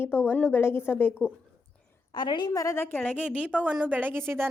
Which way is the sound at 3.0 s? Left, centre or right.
Left.